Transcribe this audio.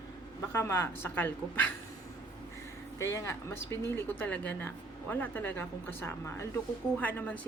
Baka masakal ko pa. Kaya nga, mas pinili ko talaga na wala talaga akong kasama. Although kukuha naman si